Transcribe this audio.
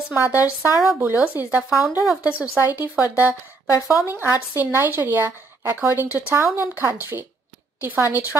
Mother Sarah Boulos is the founder of the Society for the Performing Arts in Nigeria, according to Town and Country. Tiffany.